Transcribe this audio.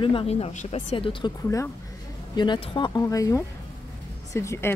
Bleu marine, alors je sais pas s'il y a d'autres couleurs. Il y en a 3 en rayon. C'est du M.